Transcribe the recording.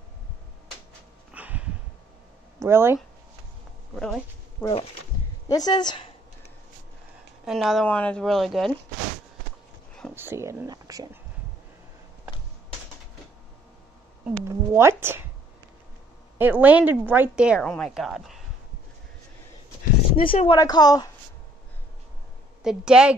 Really? Really? Really? This is another one is really good. Let's see it in action. What? It landed right there. Oh my god. This is what I call the dagger.